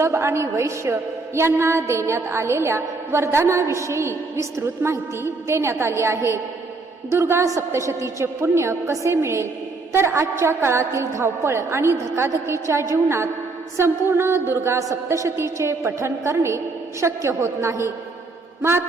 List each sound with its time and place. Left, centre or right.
0.0 s a woman's voice: right